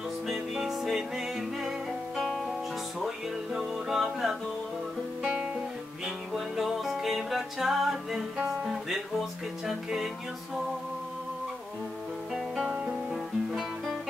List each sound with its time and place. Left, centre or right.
0.3 s music: centre
3.5 s music: centre
5.2 s guitar: centre
6.0 s music: centre
12.4 s guitar: centre